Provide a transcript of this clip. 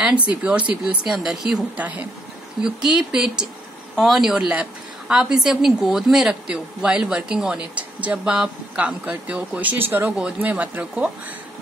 And CPU, और CPU इसके अंदर ही होता है। You keep it on your lap, आप इसे अपनी गोद में रखते हो while working on it, जब आप काम करते हो कोशिश करो गोद में मत रखो।